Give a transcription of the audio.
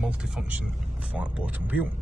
Multifunction flat bottom wheel.